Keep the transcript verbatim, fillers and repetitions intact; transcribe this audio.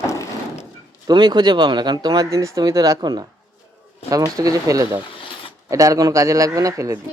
তুমি খুঁজে পাবে না, কারণ তোমার জিনিস তুমি তো রাখো না, সমস্ত কিছু ফেলে দাও। এটা আর কোনো কাজে লাগবে না, ফেলে দিই।